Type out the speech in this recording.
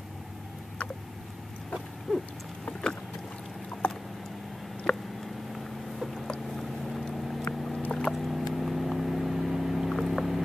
(no speech)